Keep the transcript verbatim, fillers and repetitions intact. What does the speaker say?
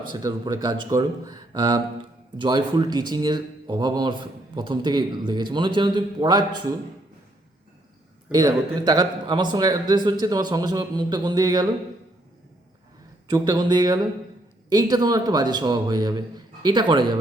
সেটার উপরে কাজ করো। জয়ফুল টিচিংয়ের অভাব আমার প্রথম থেকেই লেগেছে। মনে হচ্ছে যেন তুমি পড়াচ্ছ। এই দেখো, তুমি তাকা, আমার সঙ্গে অ্যাড্রেস হচ্ছে, তোমার সঙ্গে সঙ্গে মুখটা কোন দিকে গেল, চোখটা কোন দিকে গেল। এইটা তোমার একটা বাজে স্বভাব হয়ে যাবে, এটা করা যাবে।